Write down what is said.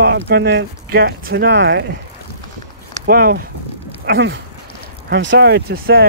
I'm gonna get tonight. Well, I'm sorry to say.